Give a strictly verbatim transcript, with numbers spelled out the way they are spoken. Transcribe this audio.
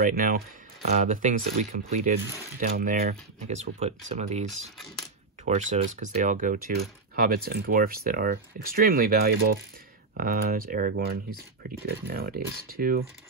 Right now, uh, the things that we completed down there, I guess we'll put some of these torsos because they all go to hobbits and dwarfs that are extremely valuable. Uh, there's Aragorn, he's pretty good nowadays too.